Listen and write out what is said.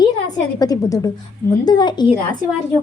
ఈ రాశి అధిపతి బుధుడు. ముందుగా ఈ రాశి వారి